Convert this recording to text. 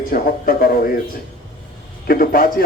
হত্যা করা হয়েছে। কিন্তু 5ই